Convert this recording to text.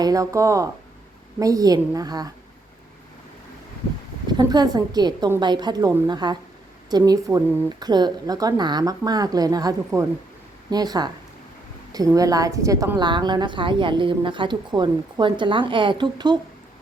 แล้วก็ ไม่เย็นนะคะ เพื่อนๆสังเกตตรงใบพัดลมนะคะ จะมีฝุ่นเคลอะแล้วก็หนามากๆเลยนะคะ ทุกคน นี่ค่ะ ถึงเวลาที่จะต้องล้างแล้วนะคะ อย่าลืมนะคะ ทุกคนควรจะล้างแอร์ทุกๆ